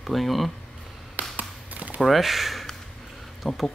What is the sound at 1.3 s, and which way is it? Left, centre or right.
Tap, right.